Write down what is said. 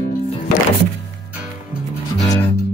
(no speech)